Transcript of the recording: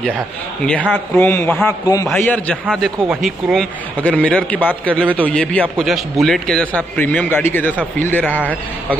गया है। यहाँ क्रोम, वहाँ क्रोम, भाई यार जहाँ देखो वहीं क्रोम। अगर मिरर की बात कर ले तो ये भी आपको जस्ट बुलेट के जैसा, प्रीमियम गाड़ी के जैसा फील दे रहा है। अगर